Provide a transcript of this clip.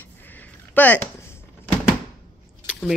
But